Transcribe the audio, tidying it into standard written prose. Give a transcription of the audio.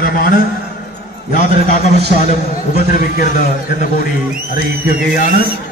യാതൊരു കാരണവശാലും ഉപദ്രവിക്കരുത് എന്ന് കൂടി അറിയിക്കുകയാണ്.